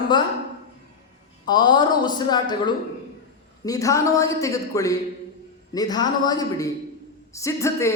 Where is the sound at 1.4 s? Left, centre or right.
Centre.